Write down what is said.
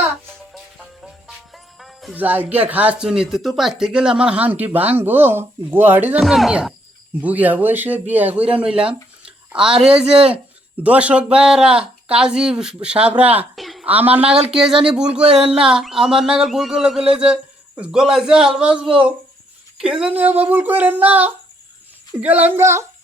যাই গিয়া খাস চুনি তো পাইতে গেলে আমার হানকি ভাঙবো, গুয়াহাটি যাম নিয়া বুগিয়া বসে বিয়া কইরা নইলাম। আর এই যে দর্শক ভাইয়েরা, কাজী সাবরা, আমার নাগাল কে জানি ভুল করেন না, আমার নাগাল ভুল করলে করলে যে গলায় যে হাল বাজবো, কে জানি আবার ভুল করেন না। গেলাম গা।